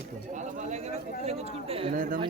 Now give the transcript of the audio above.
ఎనభై.